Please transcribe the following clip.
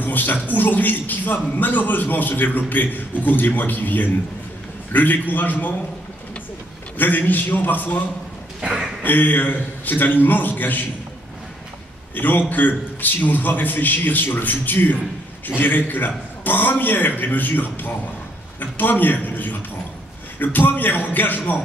Constate aujourd'hui et qui va malheureusement se développer au cours des mois qui viennent. Le découragement, la démission parfois, et c'est un immense gâchis. Et donc, si l'on doit réfléchir sur le futur, je dirais que la première des mesures à prendre, la première des mesures à prendre, le premier engagement.